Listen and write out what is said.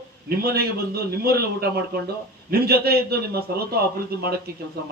ನಿಮ್ಮನೆಗೆ ಬಂದು ನಿಮ್ಮೂರಲ್ಲಿ ಊಟ ಮಾಡ್ಕೊಂಡು ನಿಮ್ ಜೊತೆ ಇದ್ದು ನಿಮ್ಮ ಸರ್ವತೋ ಅಭಿವೃದ್ಧಿ ಮಾಡಕ್ಕೆ ಕೆಲಸ.